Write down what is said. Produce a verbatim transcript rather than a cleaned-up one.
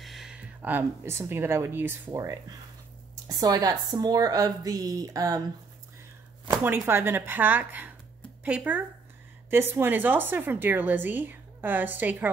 Um, is something that I would use for it. So I got some more of the um, twenty-five in a pack paper. This one is also from Dear Lizzy, uh, Stay Curl.